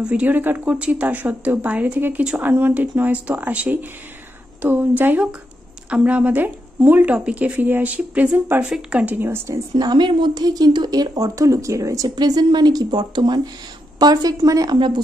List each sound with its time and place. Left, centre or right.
0.0 s a woman's voice: centre
9.0 s a woman's voice: right
9.8 s a woman's voice: right
12.2 s a woman's voice: right
13.9 s a woman's voice: right